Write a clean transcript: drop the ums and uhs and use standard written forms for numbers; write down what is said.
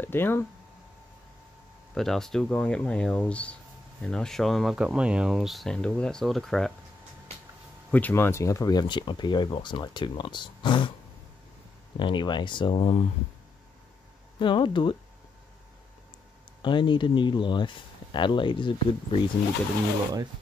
Down. But I'll still go and get my L's, and I'll show them I've got my L's and all that sort of crap. Which reminds me, I probably haven't checked my PO box in like 2 months. Anyway, so, yeah, I'll do it. I need a new life. Adelaide is a good reason to get a new life.